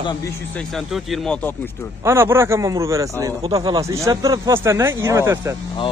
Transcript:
584 26 64. Ana bu raqamga urib berasizlar endi. Xudo xolasa ishlab turib postdan 24 soat.